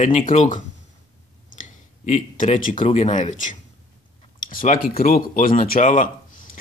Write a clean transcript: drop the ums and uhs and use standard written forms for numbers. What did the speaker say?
Srednji krug i treći krug je najveći. Svaki krug označava